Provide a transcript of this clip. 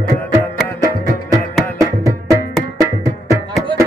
(no speech)